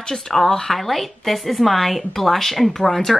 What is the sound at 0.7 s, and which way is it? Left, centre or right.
Speech, centre.